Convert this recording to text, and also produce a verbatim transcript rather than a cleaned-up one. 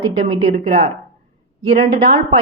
திட்டமிட்டிருக்கிறார். இரண்டு நாள்.